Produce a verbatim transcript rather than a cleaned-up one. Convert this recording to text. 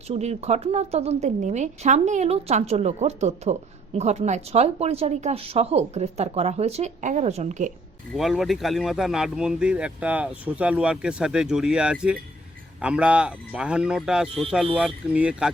চুরির ঘটনার তদন্তে নেমে সামনে এলো চাঞ্চল্যকর তথ্য। ঘটনায় ছয় পরিচারিকা সহ গ্রেফতার করা হয়েছে এগারো জনকে। গোয়ালবাটি কালীমাতা নাট মন্দির একটা সোশ্যাল ওয়ার্কের সাথে জড়িয়ে আছে। আমরা বাহান্নটা সোশ্যাল ওয়ার্ক নিয়ে কাজ।